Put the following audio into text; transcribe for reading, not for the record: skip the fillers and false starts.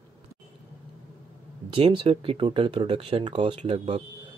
James Webb की total production cost लगभग